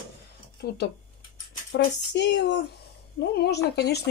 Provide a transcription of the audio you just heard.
Тут просеяла. Ну, можно, конечно,